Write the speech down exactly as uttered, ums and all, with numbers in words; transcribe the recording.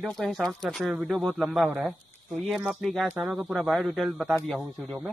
Video को यहीं समाप्त करते हैं, वीडियो बहुत लंबा हो रहा है। तो ये मैं अपनी गाय सामा का पूरा बायो डिटेल बता दिया हूँ इस वीडियो में।